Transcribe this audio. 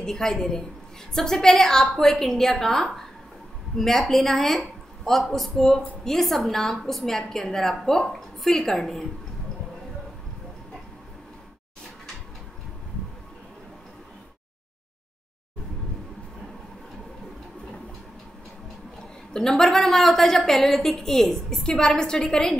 दिखाई दे रहे हैं। सबसे पहले आपको एक इंडिया का मैप लेना है और उसको ये सब नाम उस मैप के अंदर आपको फिल करने हैं। तो नंबर 1 हमारा होता है जब पैलेोलिथिक एज, इसके बारे में स्टडी करें।